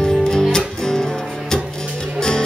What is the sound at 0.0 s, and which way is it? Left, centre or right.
Music, centre.